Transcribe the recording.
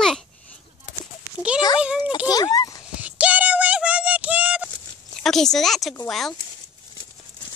Get away from the camera. Get away from the camera. Okay, so that took a while.